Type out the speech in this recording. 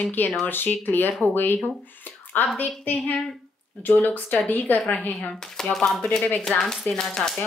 इनकी energy clear हो गई हो। अब देखते हैं जो लोग स्टडी कर रहे हैं या कॉम्पिटिटिव एग्जाम्स देना चाहते हैं।